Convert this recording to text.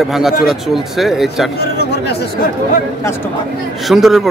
ভাঙাচোরা চলছে এই চার সুন্দরের উপর।